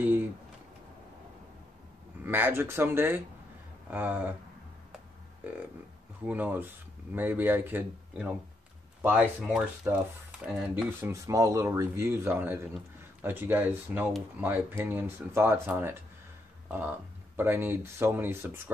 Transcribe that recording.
Magic someday. Who knows? Maybe I could, you know, buy some more stuff and do some small little reviews on it and let you guys know my opinions and thoughts on it. But I need so many subscribers.